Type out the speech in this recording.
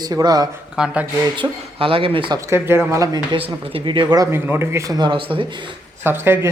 కూడా కాంటాక్ట్ చేయొచ్చు. అలాగే మీరు సబ్స్క్రైబ్ చేయడం వల్ల మేము చేసిన ప్రతి వీడియో కూడా మీకు నోటిఫికేషన్ ద్వారా వస్తుంది. సబ్స్క్రైబ్.